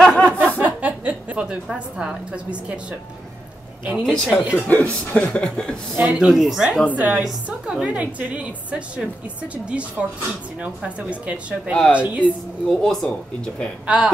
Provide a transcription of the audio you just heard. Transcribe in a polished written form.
For the pasta, it was with ketchup. And in Italy, and in Don't do this, don't do this. France, It's so common actually. It's such a dish for kids, pasta with ketchup and cheese. It's also in Japan. Ah.